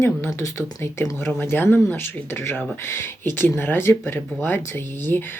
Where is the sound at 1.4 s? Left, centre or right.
Left.